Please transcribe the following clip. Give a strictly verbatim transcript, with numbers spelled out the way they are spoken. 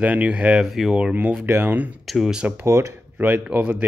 Then you have your move down to support right over there.